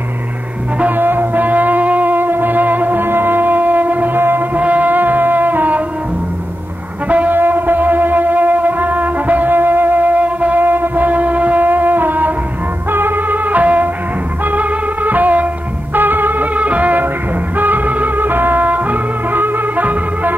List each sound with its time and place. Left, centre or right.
0.7 s music: right
4.2 s music: right
4.6 s music: right
7.1 s music: right
7.3 s music: right
10.6 s music: right